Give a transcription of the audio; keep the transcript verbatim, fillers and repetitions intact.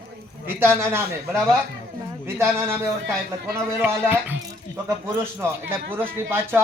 પિતાના નામે, બરાબર? પિતાના નામે ઓળખાય એટલે કોનો વેરો હાલે? તો કે પુરુષનો. એટલે પુરુષની પાછળ.